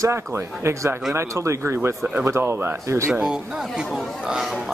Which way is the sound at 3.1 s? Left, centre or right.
Centre.